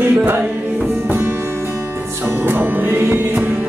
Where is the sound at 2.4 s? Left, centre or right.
Right.